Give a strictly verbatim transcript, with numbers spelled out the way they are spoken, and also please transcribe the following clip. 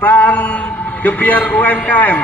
Tan Gebyar U M K M.